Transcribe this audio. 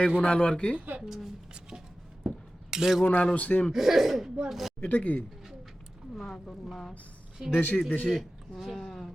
বেগুন আলু আর কি, বেগুন আলু সিম। এটা কি? মাগুর মাছ। দেশি দেশি। হুম।